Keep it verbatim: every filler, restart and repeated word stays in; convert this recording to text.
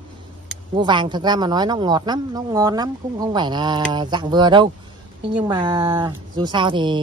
Ngô vàng thực ra mà nói nó ngọt lắm, nó ngon lắm, cũng không phải là dạng vừa đâu. Thế nhưng mà dù sao thì.